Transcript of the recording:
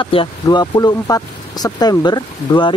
Ya, 24 September 2000.